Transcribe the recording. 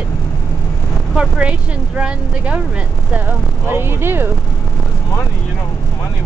Corporations run the government, so what do you do? It's money, you know, money.